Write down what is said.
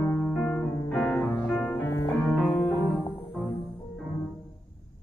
(no speech)